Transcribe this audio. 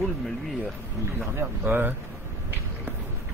Mais lui, il milliardaire. Ouais.